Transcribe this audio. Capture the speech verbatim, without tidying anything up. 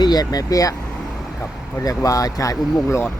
ที่แยกแม่เปียะ ครับเขาเรียกว่าชายอุ้มวงหลอด